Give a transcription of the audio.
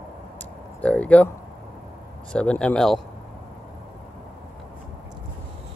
There you go, 7 ml.